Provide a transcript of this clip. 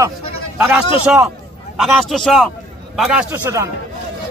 বাঘা 800, বাঘা 800, বাঘা 800 টান।